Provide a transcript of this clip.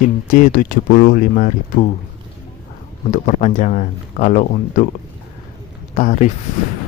SIM C 75.000 untuk perpanjangan. Kalau untuk tarif